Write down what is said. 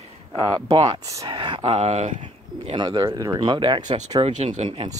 Bots, you know, the remote access Trojans and